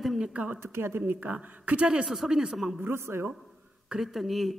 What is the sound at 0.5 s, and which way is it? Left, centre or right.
Speech, right.